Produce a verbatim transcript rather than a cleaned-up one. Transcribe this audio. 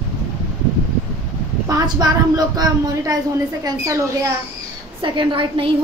पांच बार हम लोग का मोनेटाइज होने से कैंसिल हो गया, सेकंड राइट नहीं हो।